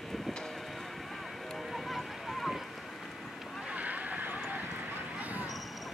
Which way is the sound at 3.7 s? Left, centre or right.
Right.